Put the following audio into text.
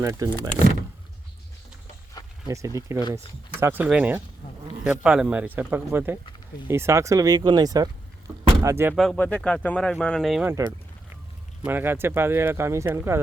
ఉన్నట్టుంది బండి. వేసి డిక్కీ డోర్ వేసి. సాక్సులు పోయినాయా? చెప్పాలి మరి, చెప్పకపోతే. ఈ సాక్సులు వీక్ ఉన్నాయి సార్. అది చెప్పకపోతే కస్టమర్ అవి మన నేమ్ అంటాడు. మనకు వచ్చే 10,000 కమిషన్కు అది.